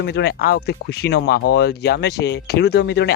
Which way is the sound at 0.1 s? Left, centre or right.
Left.